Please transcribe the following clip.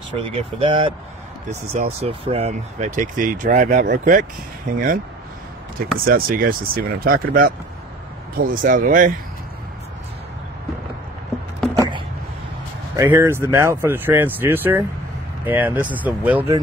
Really good for that. This is also from, if I take the drive out real quick, hang on. Take this out so you guys can see what I'm talking about. Pull this out of the way. Okay. Right here is the mount for the transducer, and this is the Wildern